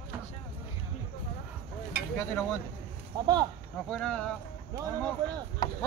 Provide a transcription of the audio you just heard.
Fíjate los guantes. Papá. No fue nada. No, no fue nada.